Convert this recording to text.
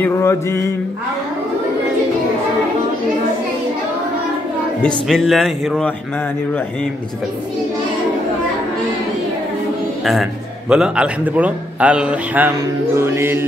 রাজিম। বিসমিল্লাহির রহমানির রহিম। নিচে থাকো। হ্যাঁ বলো, আলহামদুলিল্লাহ বলো। আলহামদুলিল্লাহ।